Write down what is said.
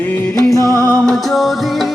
নাম যদি।